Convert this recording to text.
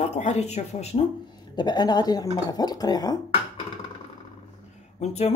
وغادي تشوفوا شنو. دابا أنا غادي نعمرها في هاد القريعه وأنتم.